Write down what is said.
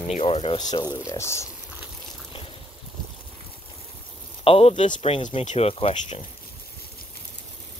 The Ordo Salutis. All of this brings me to a question.